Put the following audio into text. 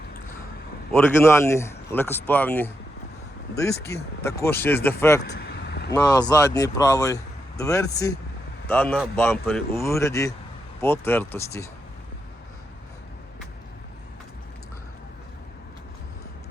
Оригінальні легкосплавні диски. Також є дефект на задній правій дверці та на бампері у вигляді потертості.